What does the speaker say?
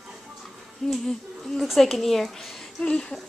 It looks like an ear.